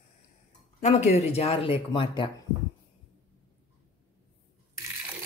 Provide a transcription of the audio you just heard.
നമുക്കിതൊരു ജാറിലേക്ക് മാറ്റാം.